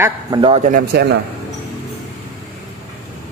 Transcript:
Mình đo cho anh em xem nè.